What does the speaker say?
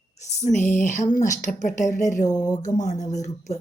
സ്നേഹം നഷ്ടപ്പെട്ടവരുടെ രോഗമാണ് വെറുപ്പ്.